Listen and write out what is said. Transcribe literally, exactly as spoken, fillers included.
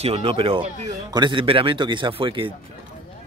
¿No? Pero con ese temperamento quizás fue que.